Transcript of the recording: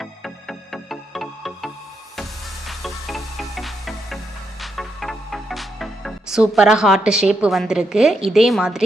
சூப்பராக heart shape வந்திருக்கு. இதே மாதிரி.